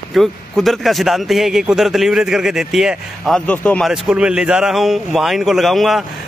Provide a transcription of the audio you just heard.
क्योंकि कुदरत का सिद्धांत ही है कि कुदरत लीवरेज करके देती है। आज दोस्तों हमारे स्कूल में ले जा रहा हूँ, वहाँ इनको लगाऊंगा।